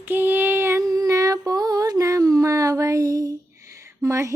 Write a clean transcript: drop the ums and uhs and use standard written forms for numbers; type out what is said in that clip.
అన్నపూర్ణమ్మవై.